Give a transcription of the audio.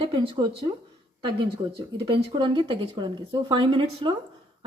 పెంచుకోవచ్చు, తగ్గించుకోవచ్చు. ఇది పెంచుకోవడానికి, తగ్గించుకోవడానికి. సో 5 మినిట్స్లో.